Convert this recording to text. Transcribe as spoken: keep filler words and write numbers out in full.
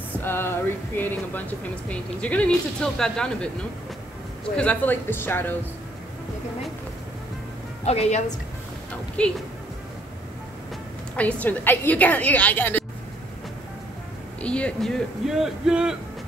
Uh, recreating a bunch of famous paintings. You're gonna need to tilt that down a bit, no? Because I feel like the shadows. You can make? Okay, yeah, that's good. Okay. I need to turn the, I, you can't, you, I can't. Yeah, yeah, yeah, yeah.